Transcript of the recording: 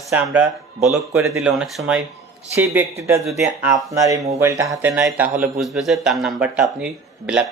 আমরা ব্লক করে দিলে অনেক সময় সেই ব্যক্তিটা যদি আপনার এই মোবাইলটা হাতে নেয় তাহলে বুঝবে যে তার নাম্বারটা আপনি ব্ল্যাক।